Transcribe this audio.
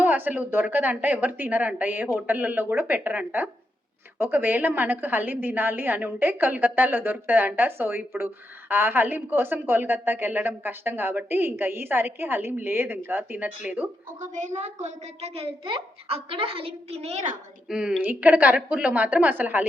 అసలు దొరకదంట, ఎవరు తినరంట, ఏ హోటళ్ళల్లో కూడా పెట్టరంట. ఒకవేళ మనకు హలీం తినాలి అని ఉంటే కోల్కతాలో దొరుకుతుందంట. సో ఇప్పుడు ఆ హలీం కోసం కోల్కతాకి వెళ్ళడం కష్టం కాబట్టి ఇంకా ఈసారికి హలీం లేదు, ఇంకా తినట్లేదు. ఒకవేళ కోల్కతాకి వెళ్తే అక్కడ హలీం తినే రావాలి. ఇక్కడ ఖరగ్పూర్లో మాత్రం అసలు హలీం.